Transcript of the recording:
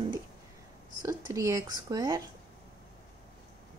ఉంది. So 3x square.